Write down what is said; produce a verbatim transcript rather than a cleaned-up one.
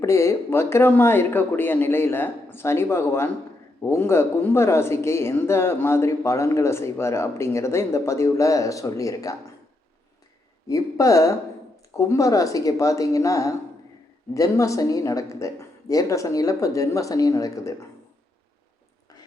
இப்படி வக்கரமாக இருக்கக்கூடிய நிலையில் சனி பகவான் உங்கள் கும்ப ராசிக்கு எந்த மாதிரி பலன்களை செய்வார் அப்படிங்கிறத இந்த பதிவில் சொல்லியிருக்கேன். இப்போ கும்ப ராசிக்கு பார்த்தீங்கன்னா ஜென்ம சனி நடக்குது. ஏற்ற சனியில் இப்போ ஜென்ம சனி நடக்குது.